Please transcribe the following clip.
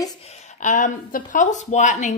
The Pulse Whitening